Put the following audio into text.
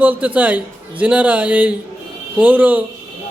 বলতে চাই, যেনারা এই পৌর।